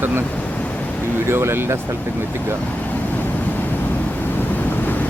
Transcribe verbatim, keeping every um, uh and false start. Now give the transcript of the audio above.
പെട്ടെന്ന് ഈ വീഡിയോകൾ എല്ലാ സ്ഥലത്തേക്കും എത്തിക്കുക.